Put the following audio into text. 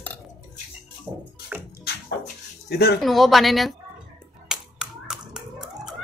इधर। न'आव बानायनानै।